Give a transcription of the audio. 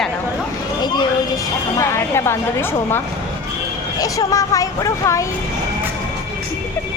এই যে ওই যে আমার আরেকটা বান্ধবী সোমা, এ সোমা হাই করো, হাই।